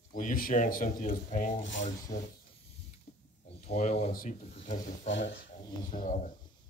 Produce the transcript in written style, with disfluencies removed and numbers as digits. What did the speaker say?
Will you share in Cynthia's pain, hardships, and toil, and seek to protect her from it and ease her of it?